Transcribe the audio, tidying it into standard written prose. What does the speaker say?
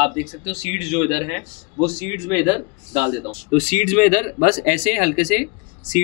आप देख सकते हो सीड्स जो इधर हैं वो सीड्स में इधर डाल देता हूँ। तो सीड्स में इधर बस ऐसे हल्के से।